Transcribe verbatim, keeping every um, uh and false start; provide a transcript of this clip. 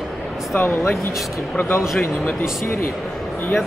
Стала логическим продолжением этой серии. И я